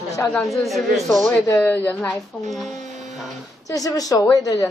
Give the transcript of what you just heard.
校长，这是不是所谓的人来疯啊？这是不是所谓的人？